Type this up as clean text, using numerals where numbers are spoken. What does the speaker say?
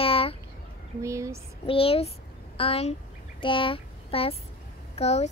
The wheels on the bus goes.